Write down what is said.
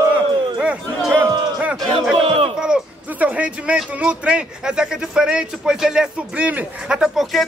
É como você falou do seu rendimento no trem, é Zeca é diferente, pois ele é sublime. Até porque